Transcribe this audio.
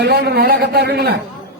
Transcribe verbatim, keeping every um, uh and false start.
ಎಲ್ಲಾರು ನೋಡಕತ್ತಾರ ನಿಮ್ಮನ್ನ.